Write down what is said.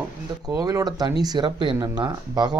இந்த கோவிலோட தனி சிறப்பு என்னென்னா, பகவான்.